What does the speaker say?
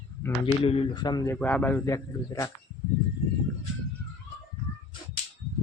લીલું લીલું સમજે કોઈ આ બાજુ દેખાડું જરાક.